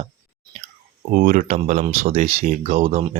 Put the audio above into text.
ഊരുട്ടമ്പലം സ്വദേശി ഗൗതം.